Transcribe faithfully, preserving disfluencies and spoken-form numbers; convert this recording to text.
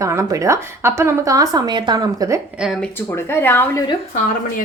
കാണപ്പെടുക. അപ്പം നമുക്ക് ആ സമയത്താണ് നമുക്കത് വെച്ച് കൊടുക്കുക. രാവിലെ ഒരു ആറ് മണി.